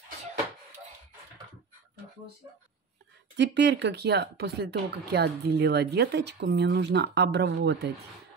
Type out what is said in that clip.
Теперь, после того, как я отделила деточку, мне нужно обработать.